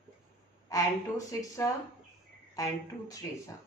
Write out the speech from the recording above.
and 2 6 are and 2 3 are.